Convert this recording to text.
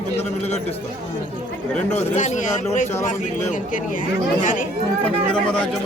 ఇందిరమ్మ ఇల్లు కట్టిస్తాం. రెండోది, రేషన్ కార్డులు కూడా చాలా మందికి లేవు. మన ఇందిరమ్మ రాజ్యం.